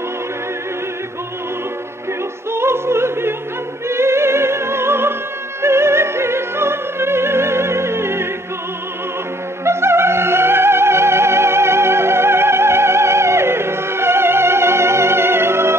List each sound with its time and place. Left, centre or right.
2.5 s music: right
5.6 s opera: right
9.7 s music: right